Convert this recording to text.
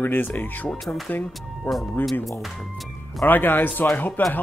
It is a short-term thing or a really long-term thing. All right, guys, so I hope that helped.